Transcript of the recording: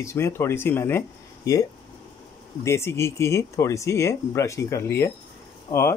बीच में थोड़ी सी मैंने ये देसी घी की ही थोड़ी सी ये ब्रशिंग कर ली है। और।